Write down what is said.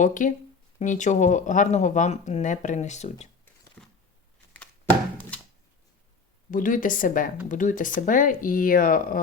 Нічого гарного вам не принесуть. Будуйте себе і.